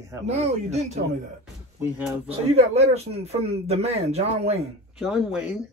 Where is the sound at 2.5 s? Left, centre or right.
Centre.